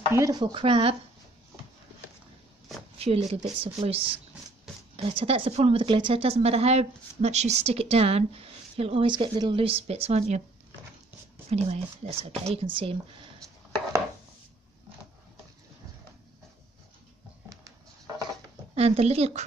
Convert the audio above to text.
Beautiful crab. A few little bits of loose glitter. That's the problem with the glitter. It doesn't matter how much you stick it down, you'll always get little loose bits, won't you? Anyway, that's okay. You can see them. And the little